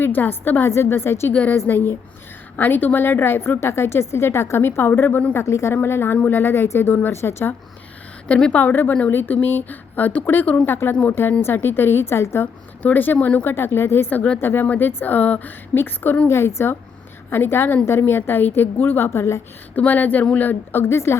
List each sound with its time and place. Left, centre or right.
0.0 s a woman's voice: left
5.3 s a woman's voice: left
7.2 s a woman's voice: left
8.3 s a woman's voice: centre
8.6 s a woman's voice: left
12.8 s speech: left
14.1 s a woman's voice: left
19.7 s speech: left
20.8 s a woman's voice: left